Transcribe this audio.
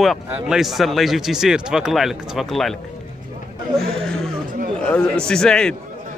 الله يسر، الله يجيب تيسير. تبارك الله عليك، تبارك الله عليك. سي سعيد.